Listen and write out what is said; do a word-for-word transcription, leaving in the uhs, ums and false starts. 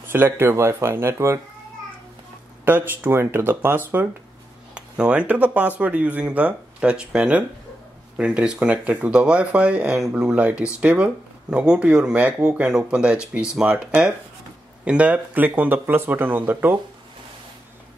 Select your Wi-Fi network. Touch to enter the password. Now enter the password using the touch panel. Printer is connected to the Wi-Fi and blue light is stable. Now go to your MacBook and open the H P Smart app. In the app, click on the plus button on the top.